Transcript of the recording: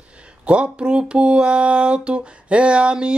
Copo pro alto é a minha.